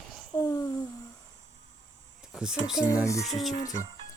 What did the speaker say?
Oh. Kız hepsinden güçlü çıktı.